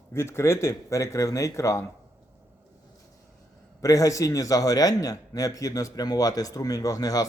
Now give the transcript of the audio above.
Відкрити перекривний кран. При гасінні загоряння необхідно спрямувати струмінь вогнегасного.